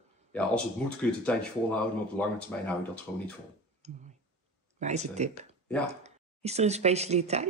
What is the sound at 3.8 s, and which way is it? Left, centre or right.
Speech, centre.